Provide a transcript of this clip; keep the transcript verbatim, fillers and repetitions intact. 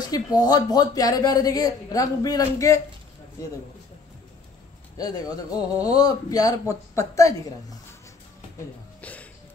की बहुत बहुत प्यारे प्यारे देखिए रंग भी रंग के, ये देखो ये देखो देखो, ओ हो हो प्यार पत्ता ही दिख रहा है। ये देखो।